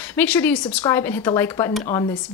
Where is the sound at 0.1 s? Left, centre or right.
Centre.